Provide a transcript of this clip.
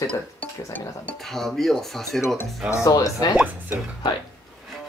えてください、皆さん。旅をさせろです。そうですね。旅をさせろか。はい。